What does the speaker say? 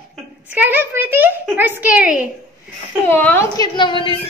Scarlett, pretty or scary? Wow, cute naman ni.